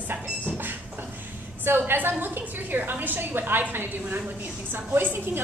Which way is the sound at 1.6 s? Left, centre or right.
Right.